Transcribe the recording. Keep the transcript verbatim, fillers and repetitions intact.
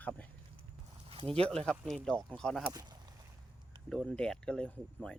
ครับ นี่เยอะเลยครับนี่ดอกของเขานะครับ โดนแดดก็เลยหุบหน่อย